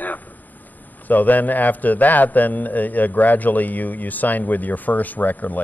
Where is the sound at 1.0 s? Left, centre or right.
Left.